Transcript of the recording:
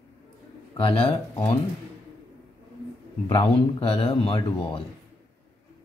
Color on brown color mud wall.